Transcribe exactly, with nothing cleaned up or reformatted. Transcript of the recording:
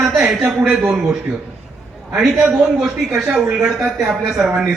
आता ह्याच्या पुढे दोन गोष्टी होतात आणि त्या दोन गोष्टी कशा उलगडतात ते आपल्या सर्वांनी.